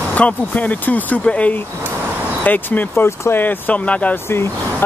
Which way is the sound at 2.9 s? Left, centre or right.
Left.